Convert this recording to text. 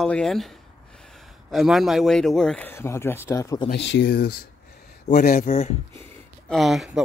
Again. I'm on my way to work. I'm all dressed up. Look at my shoes. Whatever. But